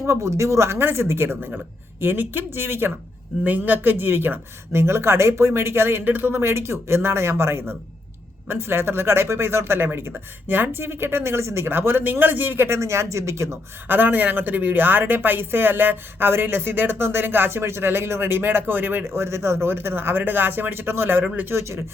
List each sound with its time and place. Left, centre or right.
0.0 s speech: right
3.4 s speech: right
12.6 s speech: right
13.8 s speech: right